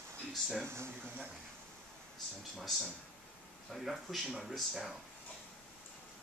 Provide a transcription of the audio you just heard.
Extend. No, you're going that way now. Extend to my center. So you're not pushing my wrist down.